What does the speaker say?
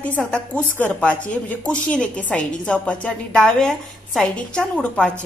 ती सांगता कूस करपाची, म्हणजे कुशीन एके सायडीक जावपाची आनी डाव्या सायडीकच्यान उडपाचें.